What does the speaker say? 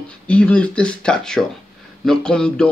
Even if the statue nuh come down.